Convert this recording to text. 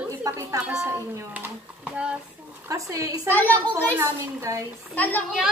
Ipakita ko sa inyo. Kasi isa lang yung phone namin, guys. Kala ko.